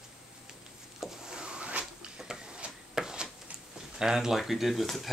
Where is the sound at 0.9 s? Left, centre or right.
Centre; by 1.9 s right.